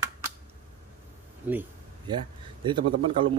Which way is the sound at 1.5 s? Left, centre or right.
Centre.